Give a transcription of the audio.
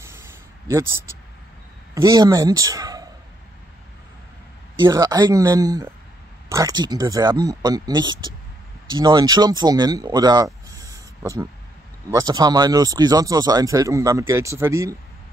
Jetzt vehement ihre eigenen Praktiken bewerben und nicht die neuen Schlumpfungen oder was der Pharmaindustrie sonst noch so einfällt, um damit Geld zu verdienen.